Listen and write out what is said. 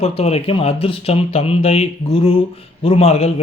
பொறுத்த வரைக்கும் அதிர்ஷ்டம், தந்தை, குரு, குருமார்கள்.